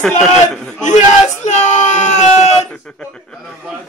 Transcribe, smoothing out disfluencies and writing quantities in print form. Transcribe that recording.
Lad! Yes, lad!